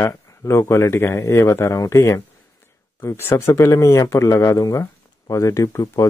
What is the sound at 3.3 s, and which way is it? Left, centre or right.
Speech, left.